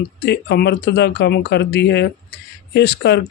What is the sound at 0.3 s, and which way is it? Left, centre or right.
Speech, left.